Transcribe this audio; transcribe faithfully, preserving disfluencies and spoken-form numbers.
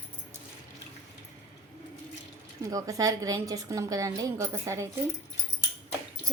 ఇంకొకసారి గ్రైండ్ చేసుకున్నాం కదండి, ఇంకొకసారి అయితే.